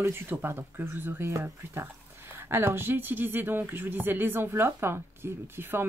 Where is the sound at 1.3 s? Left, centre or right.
Right.